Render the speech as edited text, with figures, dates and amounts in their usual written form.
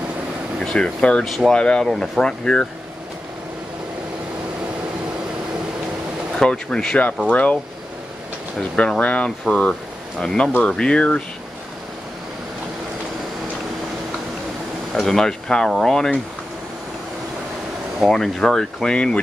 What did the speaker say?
You can see the third slide out on the front here. Coachmen Chaparral has been around for a number of years. Has a nice power awning. Awning's very clean. We